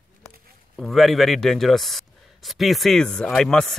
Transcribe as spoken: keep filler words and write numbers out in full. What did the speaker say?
Very, very dangerous species, I must.